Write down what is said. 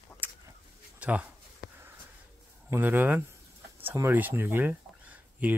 자, 오늘은 3월 26일.